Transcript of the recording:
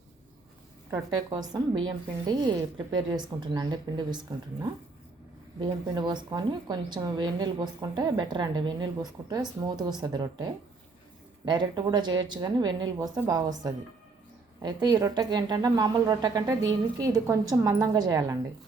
రొట్టె కోసం బియ్యం పిండి ప్రిపేర్ చేసుకుంటున్నా అండి. పిండి పిసుకుంటున్నా. బియ్యం పిండి పోసుకొని కొంచెం వేడి నీళ్ళు పోసుకుంటే బెటర్ అండి. వేడి నీళ్ళు పోసుకుంటే స్మూత్గా వస్తుంది రొట్టె. డైరెక్ట్ కూడా చేయొచ్చు కానీ వేడి నీళ్ళు పోస్తే బాగా వస్తుంది. అయితే ఈ రొట్టెకి ఏంటంటే మామూలు రొట్టె కంటే దీనికి ఇది కొంచెం మందంగా చేయాలండి.